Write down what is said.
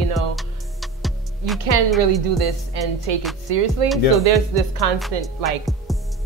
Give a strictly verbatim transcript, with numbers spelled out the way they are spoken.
You know, you can really do this and take it seriously. Yeah. So there's this constant like.